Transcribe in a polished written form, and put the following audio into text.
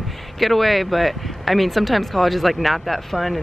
Get away. But I mean, sometimes college is like not that fun.